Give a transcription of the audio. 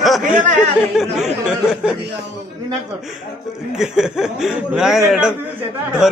ନାଇଁ, ଏଟା।